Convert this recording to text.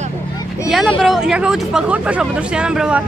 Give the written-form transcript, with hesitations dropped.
Я как будто в поход пошел, потому что я набрала.